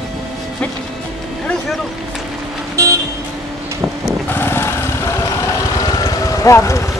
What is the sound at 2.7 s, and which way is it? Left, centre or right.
Vehicle, right.